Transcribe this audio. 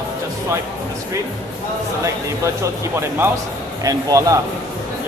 Just swipe the screen, select the virtual keyboard and mouse, and voila.